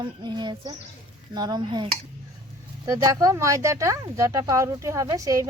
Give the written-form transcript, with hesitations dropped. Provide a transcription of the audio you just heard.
হয়েছে, নরম হয়েছে। তো দেখো ময়দাটা যটা পাউরুটি হবে সেই।